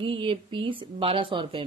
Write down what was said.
ये पीस 1200 रुपए।